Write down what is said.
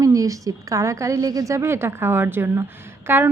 নিশ্চিত কারাকারি লেগে যাবে এটা খাওয়ার জন্য, কারণ।